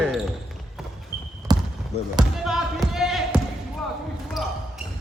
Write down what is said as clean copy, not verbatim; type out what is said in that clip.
뭐야, 뭐야.